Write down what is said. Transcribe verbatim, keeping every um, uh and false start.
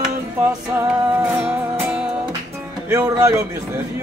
Passar, e um raio misterioso.